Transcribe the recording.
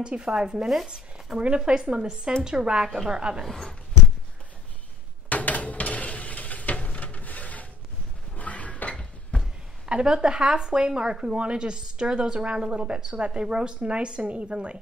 25 minutes, and we're going to place them on the center rack of our ovens. At about the halfway mark, we want to just stir those around a little bit so that they roast nice and evenly.